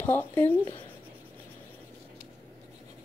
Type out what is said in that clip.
Part in.